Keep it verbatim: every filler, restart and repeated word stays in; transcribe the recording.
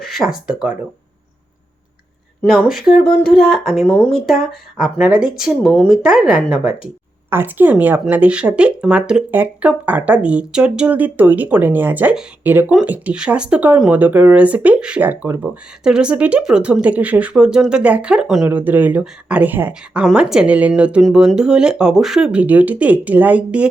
স্বাস্থ্যকর। নমস্কার বন্ধুরা, আমি মৌমিতা, আপনারা দেখছেন মৌমিতার রান্নাবাটি। আজকে আমি আপনাদের সাথে মাত্র এক কাপ আটা দিয়ে চটজলদি তৈরি করে নেওয়া যায় এরকম একটি স্বাস্থ্যকর মোদকের রেসিপি শেয়ার করব। তো রেসিপিটি প্রথম থেকে শেষ পর্যন্ত দেখার অনুরোধ রইল। আর হ্যাঁ, আমার চ্যানেলের নতুন বন্ধু হলে অবশ্যই ভিডিওটিতে একটি লাইক দিয়ে।